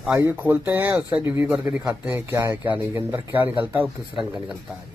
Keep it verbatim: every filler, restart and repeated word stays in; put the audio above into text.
आइए खोलते हैं, उसका रिव्यू करके दिखाते हैं क्या है क्या नहीं, अंदर क्या निकलता है और किस रंग का निकलता है।